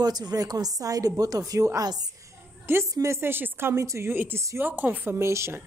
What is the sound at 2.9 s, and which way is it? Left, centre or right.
Speech, right.